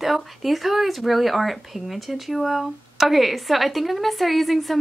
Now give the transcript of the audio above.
Though these colors really aren't pigmented too well. Okay, so I think I'm gonna start using some